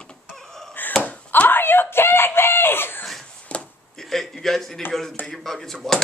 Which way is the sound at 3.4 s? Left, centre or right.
Left.